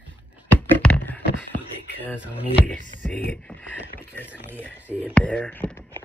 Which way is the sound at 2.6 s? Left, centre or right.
Left.